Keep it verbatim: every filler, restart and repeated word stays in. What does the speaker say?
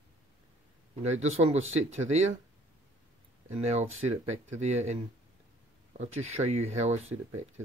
You know, this one was set to there, and now I've set it back to there, and I'll just show you how I set it back to.